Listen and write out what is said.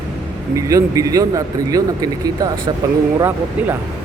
Milyon, bilyon at trilyon ang kinikita sa pangungurakot nila.